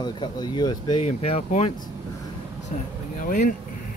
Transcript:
Another couple of USB and power points. So we go in.